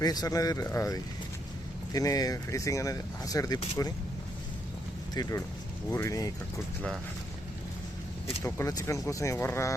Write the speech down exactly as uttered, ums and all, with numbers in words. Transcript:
Face అనేది, అది తినే ఫేసింగ్ అనేది ఆ సైడ్ తిప్పుకొని తింటాడు. ఊరిని కక్కుర్తిలా ఈ తొక్కల చికెన్ కోసం ఎవర్రా.